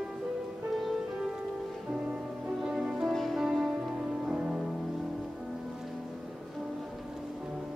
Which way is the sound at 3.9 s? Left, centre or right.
Centre.